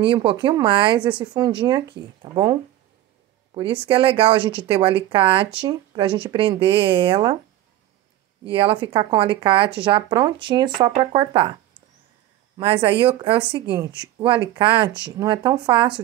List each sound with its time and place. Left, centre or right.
0.0 s speech: right
3.5 s speech: right
8.5 s speech: right
12.5 s speech: right